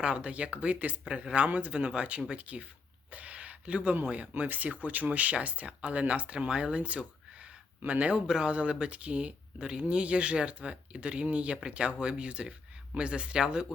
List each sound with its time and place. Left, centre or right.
0.0 s speech: right
3.1 s a sound: right
4.0 s speech: right